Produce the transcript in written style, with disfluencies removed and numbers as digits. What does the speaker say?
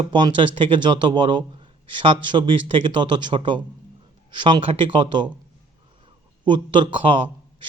50 থেকে যত বড়, 720 থেকে তত ছোট। সংখ্যাটি কত? উত্তর খ।